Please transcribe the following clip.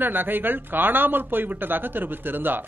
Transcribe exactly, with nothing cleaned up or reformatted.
நகைகள் காணாமல் போய்விட்டதாக தெரிவித்திருந்தார்.